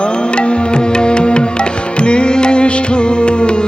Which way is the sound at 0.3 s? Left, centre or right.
Left.